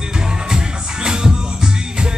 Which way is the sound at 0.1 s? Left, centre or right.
Right.